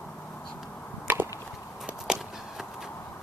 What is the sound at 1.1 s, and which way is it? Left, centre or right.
Chop, right.